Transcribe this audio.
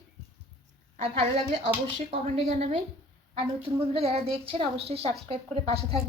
আর ভালো লাগলে অবশ্যই কমেন্টে জানাবেন। আর নতুন বন্ধুরা যারা দেখছেন অবশ্যই সাবস্ক্রাইব করে পাশে থাকবেন।